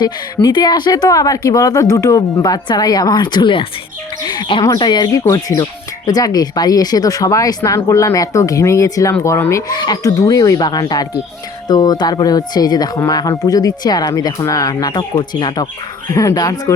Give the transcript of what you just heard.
নিতে আসে তো আবার কি বলতো, দুটো বাচ্চারাই আবার চলে আসে, এমনটাই আর কি করছিল। তো যাক, বাড়ি এসে তো সবাই স্নান করলাম, এত ঘেমে গেছিলাম গরমে, একটু দূরে ওই বাগানটা আর কি। তো তারপরে হচ্ছে এই যে দেখো মা এখন পুজো দিচ্ছে, আর আমি দেখো না নাটক করছি, নাটক ডান্স।